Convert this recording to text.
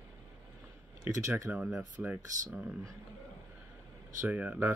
You can check it out on Netflix. So yeah, that's.